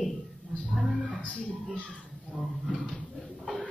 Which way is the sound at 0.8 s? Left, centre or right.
Centre.